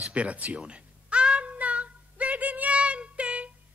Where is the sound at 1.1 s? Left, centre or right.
Right.